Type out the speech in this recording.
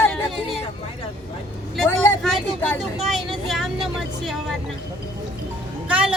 એટલે તો ખાધું પીધું કાંઈ નથી, આમનેમ જ છે સવારના. કાલ.